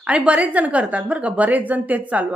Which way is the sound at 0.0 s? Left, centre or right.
Right.